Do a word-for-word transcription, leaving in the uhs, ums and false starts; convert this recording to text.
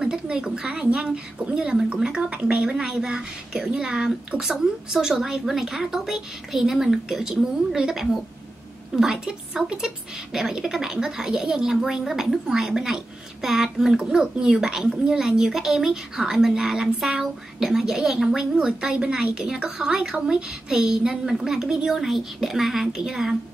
Mình thích nghi cũng khá là nhanh, cũng như là mình cũng đã có bạn bè bên này và kiểu như là cuộc sống social life bên này khá là tốt ấy. Thì nên mình kiểu chỉ muốn đưa các bạn một vài tips, sáu cái tips để mà giúp cho các bạn có thể dễ dàng làm quen với các bạn nước ngoài ở bên này. Và mình cũng được nhiều bạn cũng như là nhiều các em ấy hỏi mình là làm sao để mà dễ dàng làm quen với người Tây bên này, kiểu như là có khó hay không ấy. Thì nên mình cũng làm cái video này để mà kiểu như là.